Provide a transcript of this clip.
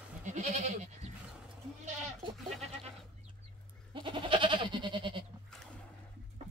(no speech)